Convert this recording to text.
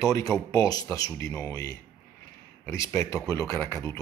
Retorica opposta su di noi rispetto a quello che era accaduto.